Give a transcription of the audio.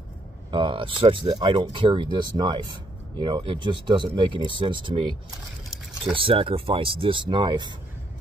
such that I don't carry this knife. You know, it just doesn't make any sense to me to sacrifice this knife.